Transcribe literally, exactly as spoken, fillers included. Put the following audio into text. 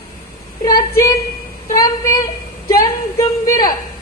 Rajin, terampil, dan gembira.